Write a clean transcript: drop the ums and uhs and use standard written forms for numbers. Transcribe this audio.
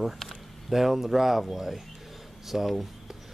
Down the driveway. So.